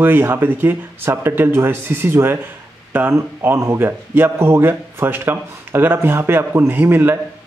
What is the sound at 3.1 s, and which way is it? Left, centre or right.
Speech, right.